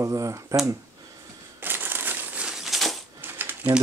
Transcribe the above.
The pen. And